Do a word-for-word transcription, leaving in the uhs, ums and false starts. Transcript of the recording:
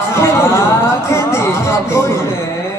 캔디. 캔디. 캔디.